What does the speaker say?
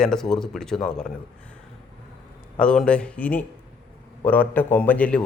എന്റെ സുഹൃത്ത് പിടിച്ചു എന്നാണ് പറഞ്ഞത്. അതുകൊണ്ട് ഇനി ഒരൊറ്റ കൊമ്പൻ ചെല്ലി.